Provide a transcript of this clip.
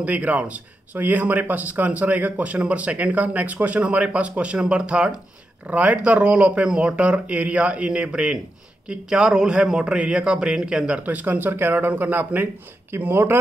The grounds. So ये हमारे पास इसका आंसर रहेगा question number second का। नेक्स्ट क्वेश्चन हमारे पास question number third, write the role of a motor area in a brain, कि क्या रोल है मोटर एरिया का ब्रेन के अंदर। तो इसका आंसर क्या राइट डाउन करना आपने कि मोटर